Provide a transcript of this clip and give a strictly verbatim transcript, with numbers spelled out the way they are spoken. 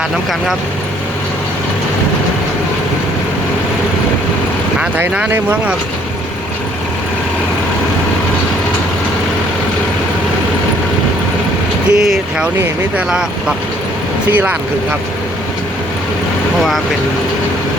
น้ำกันครับ หาไถนาในเมืองครับ ที่แถวนี้มีแต่ละบัก ซี่ล้านถึงครับ เพราะว่าเป็น